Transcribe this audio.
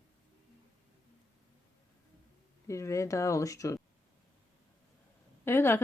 Bir V daha oluşturdum. Evet.